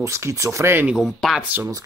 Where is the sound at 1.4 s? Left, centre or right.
Right.